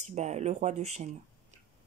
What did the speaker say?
Le roi de chêne.